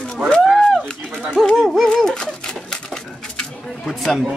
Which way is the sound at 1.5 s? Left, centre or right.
Centre.